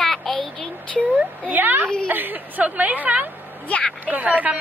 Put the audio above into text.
Naar Agent 2. Ja? Zal ik meegaan? Ja. Kom maar, gaan.